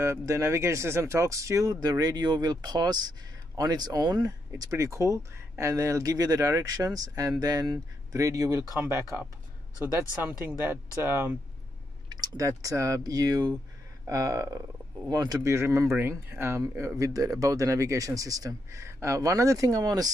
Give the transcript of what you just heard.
The navigation system talks to you, the radio will pause on its own. It's pretty cool. And then it'll give you the directions, and then the radio will come back up. So that's something that you want to be remembering about the navigation system. One other thing I want to